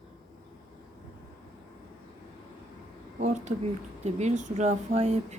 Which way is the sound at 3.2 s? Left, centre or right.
Right.